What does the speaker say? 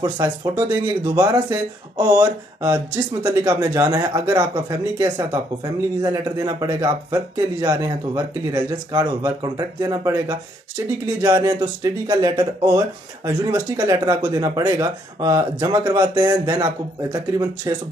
Size photo देंगे एक दोबारा से, और जिस मुतल्लिक आपने जाना है, अगर आपका फैमिली केस है तो आपको family visa letter देना पड़ेगा। आप वर्क के लिए जा रहे हैं तो वर्क के लिए रेजिडेंस कार्ड और वर्क कॉन्ट्रैक्ट देना पड़ेगा। स्टडी के लिए जा रहे हैं तो स्टडी का लेटर और यूनिवर्सिटी का लेटर आपको देना पड़ेगा। जमा करवाते हैं, then आपको तकरीबन 600।